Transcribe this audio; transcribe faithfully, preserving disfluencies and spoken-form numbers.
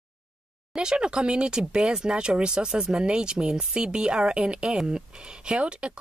National Community-Based Natural Resources Management, C B R N M, held a